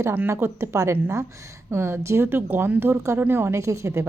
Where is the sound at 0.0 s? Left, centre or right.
Right.